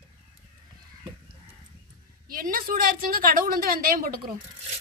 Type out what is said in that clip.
எண்ணெய் சூடாயிருச்சுங்க. கடுகு உளுந்து வெந்தயம் போட்டுக்கிறோம்.